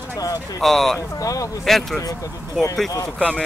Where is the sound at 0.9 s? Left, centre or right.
Left.